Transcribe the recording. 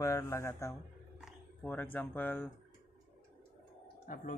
पर लगाता हूँ। फॉर एग्जांपल आप लोग।